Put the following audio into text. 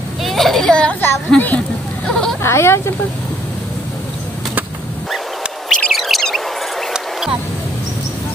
Ini di orang siapa sih? Ayo cepet.